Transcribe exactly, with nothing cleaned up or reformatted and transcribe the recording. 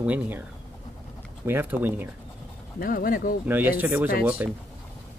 Win here. We have to win here. No, I want to go. No, yesterday was a whooping.